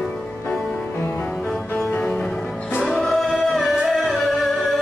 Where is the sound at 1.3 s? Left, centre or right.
Centre.